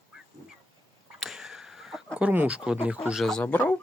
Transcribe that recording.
Кормушку одних уже забрав.